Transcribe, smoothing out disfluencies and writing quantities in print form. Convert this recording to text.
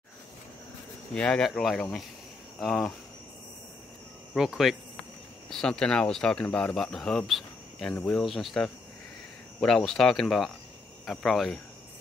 Yeah, I got the light on me. Real quick, something I was talking about the hubs and the wheels and stuff. What I was talking about, I probably